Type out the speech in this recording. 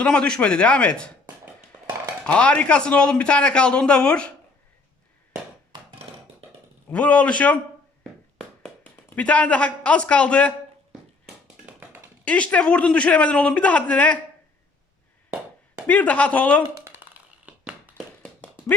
Ama düşmedi. Devam et. Harikasın oğlum. Bir tane kaldı. Onu da vur. Vur oğluşum. Bir tane daha az kaldı. İşte vurdun, düşüremedin oğlum. Bir daha dene. Bir daha at oğlum.